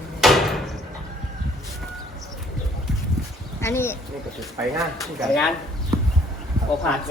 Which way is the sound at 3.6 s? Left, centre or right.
Centre.